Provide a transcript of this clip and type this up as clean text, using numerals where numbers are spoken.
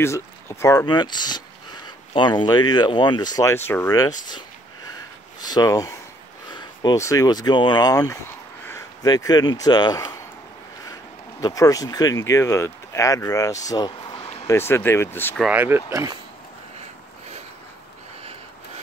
These apartments on a lady that wanted to slice her wrist. So we'll see what's going on. They couldn't, the person couldn't give an address, so they said they would describe it.